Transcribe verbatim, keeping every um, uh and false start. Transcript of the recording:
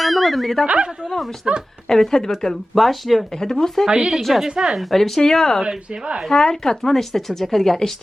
Anlamadım bile. Daha konsantre olamamıştım. Evet, hadi bakalım. Başlıyor. E, hadi Buse. Hayır, ilk önce sen. Öyle bir şey yok. Öyle bir şey var. Her katman eşit açılacak. Hadi gel eşit.